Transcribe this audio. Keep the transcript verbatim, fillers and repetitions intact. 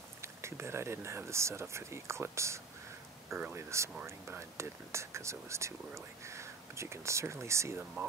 Too bad I didn't have this set up for the eclipse early this morning, but I didn't because it was too early. But you can certainly see the